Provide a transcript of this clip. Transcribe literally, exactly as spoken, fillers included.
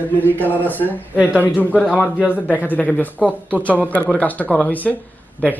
আপনার এই কালার আছে। এই তো আমি জুম করে আমার ভিউয়ার্সদের দেখাচ্ছি, দেখেন ভিউয়ার্স কত চমৎকার করে কাজটা করা হয়েছে, দেখেন।